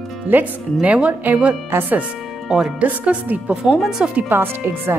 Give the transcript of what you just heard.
Let's never ever assess or discuss the performance of the past exam.